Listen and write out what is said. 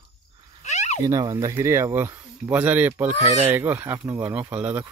किन भन्दाखेरि अब बजारे एप्पल खाइरहेको, आफ्नो घरमा फल्दा त।